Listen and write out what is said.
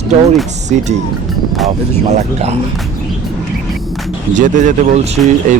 Historic city of Malacca. যেতে যেতে বলছি, এই